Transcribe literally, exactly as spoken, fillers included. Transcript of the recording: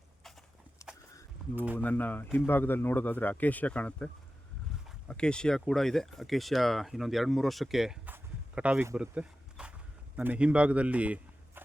ನೀವು ನನ್ನ ಹಿಂಭಾಗದಲ್ಲಿ ನೋಡೋದಾದರೆ ಅಕೇಶಿಯಾ ಕಾಣುತ್ತೆ. ಅಕೇಶಿಯಾ ಕೂಡ ಇದೆ. ಅಕೇಶಿಯಾ ಇನ್ನೊಂದು ಎರಡು ಮೂರು ವರ್ಷಕ್ಕೆ ಕಟಾವಿಗೆ ಬರುತ್ತೆ. ನನ್ನ ಹಿಂಭಾಗದಲ್ಲಿ.